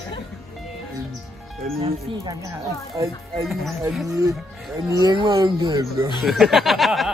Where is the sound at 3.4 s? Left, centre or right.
Centre.